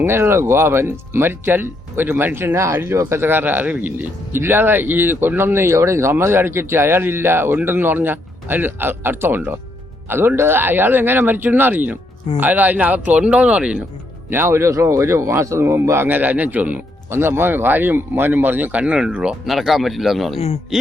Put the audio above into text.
അങ്ങനെയുള്ള ഗോപൻ മരിച്ചാൽ ഒരു മനുഷ്യനെ അയൽവക്കത്തുകാരെ അറിയിക്കില്ലേ? ഇല്ലാതെ ഈ കൊണ്ടുവന്ന് എവിടെയും സമ്മതി അടക്കിയിട്ട് അയാളില്ല ഉണ്ടെന്ന് പറഞ്ഞാൽ അതിൽ അർത്ഥമുണ്ടോ? അതുകൊണ്ട് അയാൾ എങ്ങനെ മരിച്ചെന്ന് അറിയണം, അയാൾ അതിനകത്തുണ്ടോന്ന് അറിയണം. ഞാൻ ഒരു ദിവസം ഒരു മാസം മുമ്പ് അങ്ങനെ അന്വേഷിച്ചു വന്നപ്പോൾ ഭാര്യയും മോനും പറഞ്ഞു കണ്ണ് കണ്ടോ നടക്കാൻ പറ്റില്ല എന്ന് പറഞ്ഞു. ഈ